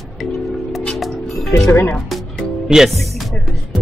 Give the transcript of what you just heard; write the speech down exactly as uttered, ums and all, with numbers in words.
Fifty-seven. Yes.